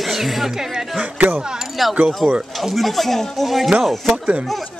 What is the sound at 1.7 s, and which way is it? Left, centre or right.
A man's voice, centre.